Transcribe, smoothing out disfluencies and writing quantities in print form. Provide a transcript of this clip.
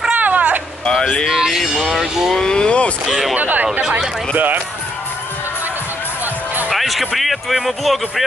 Право! Валерий Моргуновский я ему отправлю. Давай, давай. Да. Анечка, привет твоему блогу, привет.